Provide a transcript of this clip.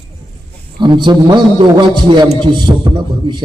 आमचं मन दोघाची, आमची स्वप्न भविष्य.